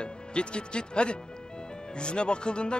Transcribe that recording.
Git git git hadi. Yüzüne bakıldığında